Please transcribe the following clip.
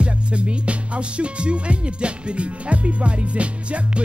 Step to me, I'll shoot you and your deputy. Everybody's in jeopardy.